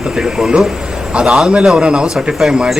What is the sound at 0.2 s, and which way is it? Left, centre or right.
A man's voice, centre.